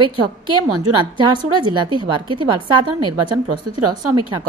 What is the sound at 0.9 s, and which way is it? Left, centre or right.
A woman's voice, centre.